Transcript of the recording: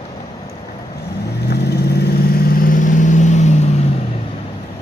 (no speech)